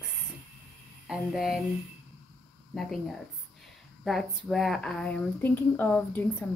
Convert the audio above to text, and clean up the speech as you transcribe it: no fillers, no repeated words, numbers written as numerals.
And then nothing else. That's where I'm thinking of doing some